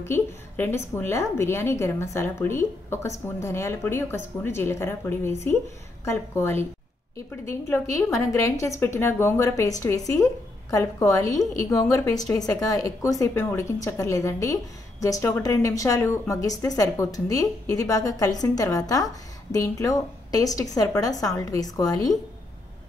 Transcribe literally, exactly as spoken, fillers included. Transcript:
రెండు స్పూన్ల బిర్యానీ గరం మసాలా పొడి, ఒక స్పూన్ ధనియాల పొడి, ఒక స్పూను జీలకర్ర పొడి వేసి కలుపుకోవాలి. ఇప్పుడు దీంట్లోకి మనం గ్రైండ్ చేసి పెట్టిన గోంగూర పేస్ట్ వేసి కలుపుకోవాలి. ఈ గోంగూర పేస్ట్ వేసాక ఎక్కువసేపు ఏమి ఉడికించక్కర్లేదండి, జస్ట్ ఒకటి రెండు నిమిషాలు మగ్గిస్తే సరిపోతుంది. ఇది బాగా కలిసిన తర్వాత దీంట్లో టేస్ట్కి సరిపడా సాల్ట్ వేసుకోవాలి.